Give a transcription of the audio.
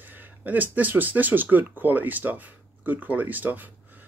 And this was good quality stuff. Good quality stuff.